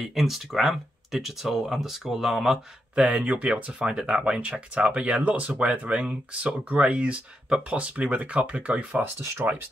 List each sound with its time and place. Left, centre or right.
0.1 s speech: centre
3.0 s speech: right